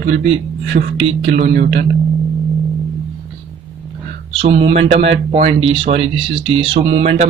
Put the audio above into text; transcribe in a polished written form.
Will be 50 kilonewton. So momentum at point D, sorry, this is D. So momentum